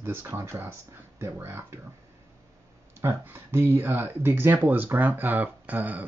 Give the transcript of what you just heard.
This contrast that we're after. All right. The example is ground.